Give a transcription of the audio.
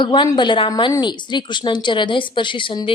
भगवान बलरामांनी श्रीकृष्णांचे हृदयस्पर्शी संदेश.